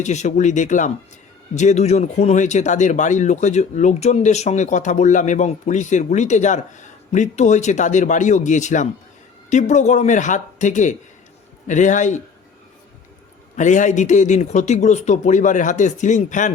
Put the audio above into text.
সেগুলি দেখলাম। যে দুজন খুন হয়েছে তাদের বাড়ির লোকজনদের সঙ্গে কথা বললাম এবং পুলিশের গুলিতে যার মৃত্যু হয়েছে তাদের বাড়িও গিয়েছিলাম। তীব্র গরমের হাত থেকে রেহাই দিতে এদিন ক্ষতিগ্রস্ত পরিবারের হাতে সিলিং ফ্যান।